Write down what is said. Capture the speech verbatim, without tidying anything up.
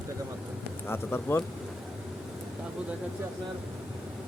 টাকা মাত্র। আচ্ছা, তারপর? তারপর দেখাচ্ছি আপনার।